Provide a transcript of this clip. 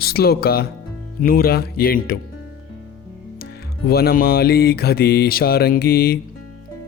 ಶ್ಲೋಕ 108. ವನಮಾಲಿ ಗದಿ ಶಾರಂಗಿ.